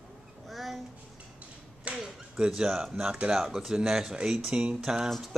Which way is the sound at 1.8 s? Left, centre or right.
Centre.